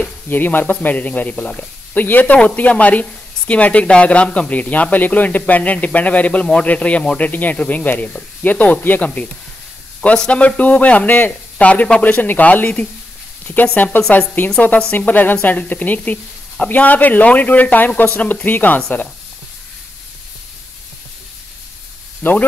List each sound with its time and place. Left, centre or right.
0.3 s speech: left
22.2 s speech: left